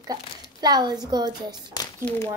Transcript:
Flowers gorgeous. You want?